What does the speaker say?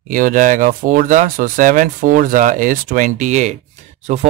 ये हो जाएगा 4 za, so 7 4 za is 28. So